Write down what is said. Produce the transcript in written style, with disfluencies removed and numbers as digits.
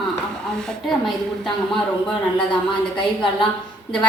அவன் பட்டு அம்மா இது கொடுத்தாங்கம்மா, ரொம்ப நல்லதாம்மா. இந்த கை கால்லாம் இந்த.